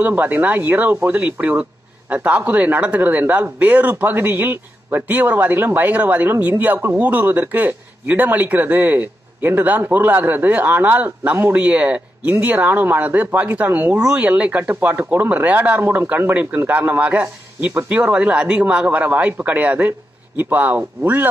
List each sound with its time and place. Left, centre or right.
0.0 s speech: right
11.5 s speech: centre
13.9 s speech: centre